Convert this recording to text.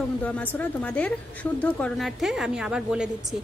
এবং দোয়া মাসুরা তোমাদের শুদ্ধ করণার্থে আমি আবার বলে দিচ্ছি।